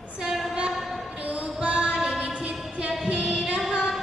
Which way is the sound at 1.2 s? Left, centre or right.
Right.